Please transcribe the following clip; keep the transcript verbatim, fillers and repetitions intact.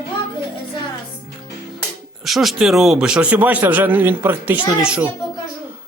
Бак зараз. Що ж ти робиш? Ось, бачите, вже він практично дійшов. Зараз Я покажу.